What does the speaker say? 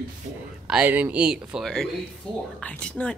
Four. I didn't eat four. You ate four. I did not.